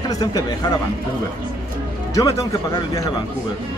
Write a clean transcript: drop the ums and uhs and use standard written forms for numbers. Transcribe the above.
Tengo que viajar a Vancouver. Yo me tengo que pagar el viaje a Vancouver.